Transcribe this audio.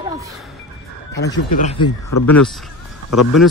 تعالى نشوف كده راح فين. ربنا يستر، ربنا.